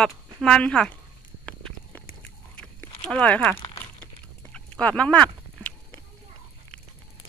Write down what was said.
มันค่ะ อร่อยค่ะ กรอบมากๆ